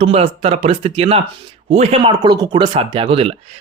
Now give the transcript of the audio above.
ಕುಟುಂಬಸ್ಥರ ಪರಿಸ್ಥಿತಿಯನ್ನ ಊಹೆ ಮಾಡ್ಕೊಳ್ಳೋಕ್ಕೂ ಕೂಡ ಸಾಧ್ಯ ಆಗೋದಿಲ್ಲ.